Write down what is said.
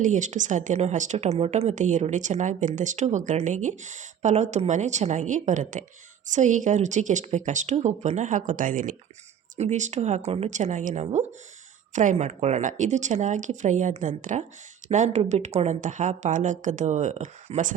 ಎಷ್ಟು ಸಾಧ್ಯನೋ ಅಷ್ಟು ಟೊಮೊಟೊ ಮತ್ತು ಈರುಳ್ಳಿ ಚೆನ್ನಾಗಿ ಬೆಂದಷ್ಟು ಒಗ್ಗರಣೆಗೆ ಪಲಾವ್ ತುಂಬಾ ಚೆನ್ನಾಗಿ ಬರುತ್ತೆ. ಸೊ ಈಗ ರುಚಿಗೆ ಎಷ್ಟು ಬೇಕಷ್ಟು ಉಪ್ಪನ್ನು ಹಾಕೋತಾ ಇದ್ದೀನಿ. ಇದಿಷ್ಟು ಹಾಕ್ಕೊಂಡು ಚೆನ್ನಾಗಿ ನಾವು ಫ್ರೈ ಮಾಡ್ಕೊಳ್ಳೋಣ. ಇದು ಚೆನ್ನಾಗಿ ಫ್ರೈ ಆದ ನಂತರ ನಾನು ರುಬ್ಬಿಟ್ಕೊಂಡಂತಹ ಪಾಲಕದ ಮಸಾಲೆ.